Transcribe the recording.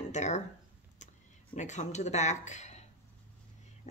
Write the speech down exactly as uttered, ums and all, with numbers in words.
There. I'm gonna come to the back.